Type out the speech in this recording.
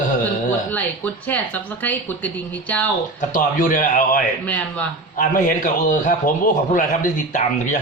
เพิ่นกดไลค์กดแชร์ ซับสไครบ์ กดกระดิ่งให้เจ้า ก็ตอบอยู่เด้อ เอาอ้อย แม่นบ่ อ่านไม่เห็นก็เออครับผม โอ้ ขอบคุณหลายครับที่ติดตาม